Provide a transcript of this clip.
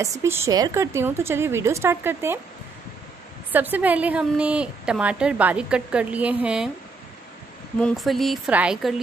Recipe share करती हूँ। तो चलिए वीडियो स्टार्ट करते हैं। सबसे पहले हमने टमाटर बारीक कट कर लिए हैं, मूंगफली फ्राई कर ली।